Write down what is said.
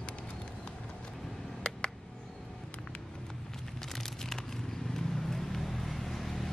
(no speech)